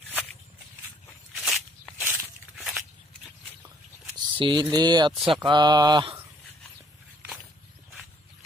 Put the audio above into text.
Sili at saka.